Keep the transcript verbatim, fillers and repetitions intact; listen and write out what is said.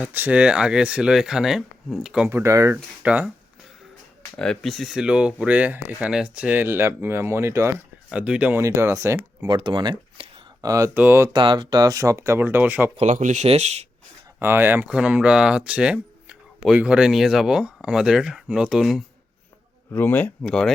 হচ্ছে আগে ছিল এখানে কম্পিউটারটা, পিসি ছিল উপরে, এখানে হচ্ছে ল্যাব মনিটর, দুইটা মনিটর আছে বর্তমানে। তো তার টার সব কেবল টেবল সব খোলাখুলি শেষ। এখন আমরা হচ্ছে ওই ঘরে নিয়ে যাব আমাদের নতুন রুমে, ঘরে।